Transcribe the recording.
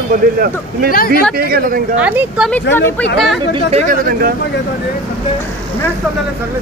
आमी कमीत कमी पळयता. बिल पे केला तांकां.